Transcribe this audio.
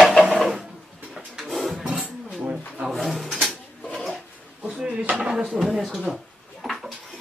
कस्तो स्क्रिन जस्तो हुन्छ नि यसको त।